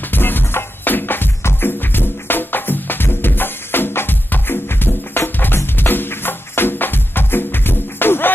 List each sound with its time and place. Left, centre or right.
0.1 s music: left